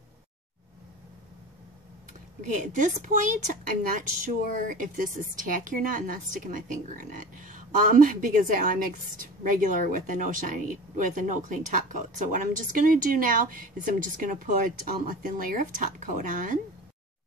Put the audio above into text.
Okay, at this point, I'm not sure if this is tacky or not. I'm not sticking my finger in it because I mixed regular with a no shiny, with a no clean top coat. So what I'm just going to do now is I'm just going to put a thin layer of top coat on.